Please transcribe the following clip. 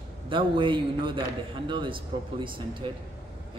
That way you know that the handle is properly centered.